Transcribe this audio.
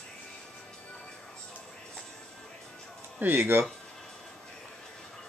Here you go.